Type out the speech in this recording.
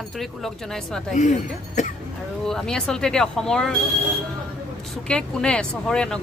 আন্তৰিক ওলগ জনাইছোঁ আটাইখিনিকে। আৰু আমি আচলতে এতিয়া অসমৰ চুকে কোণে, চহৰে নগৰে।